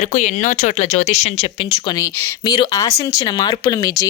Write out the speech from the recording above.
వరకు ఎన్నో చోట్ల జ్యోతిష్యం చెప్పించుకొని మీరు ఆశించిన మార్పులు మీ